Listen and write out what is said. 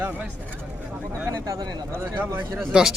10।